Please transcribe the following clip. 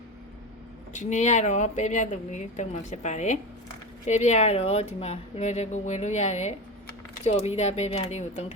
ဒီနေ့ကတော့ပဲပြားသုပ်လေးတုံးမှာဖြစ်ပါတယ်ပဲပြားကတော့ဒီမှာလွယ်တကူဝယ်လို့ရတဲ့ကြော်ပြီးသားပဲပြားလေးကိုသုံး။